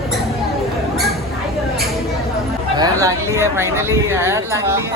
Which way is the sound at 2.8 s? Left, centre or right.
Centre.